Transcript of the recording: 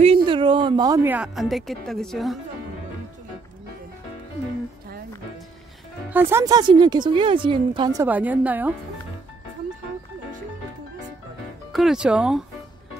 주인들은 마음이 안 됐겠다, 그죠? 한 3, 40년 계속 이어진 간섭 아니었나요? 3, 4, 한 50년 더 했을 것 같아요. 그렇죠.